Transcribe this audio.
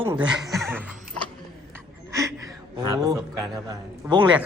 งแท้ โอ้ หาประสบการณ์ครับอ้าย วงแรก